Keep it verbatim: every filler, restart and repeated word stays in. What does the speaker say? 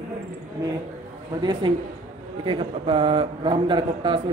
මේ ප්‍රදේශයෙන් එක එක ග්‍රාම නිලධාරි කොට්ටාස.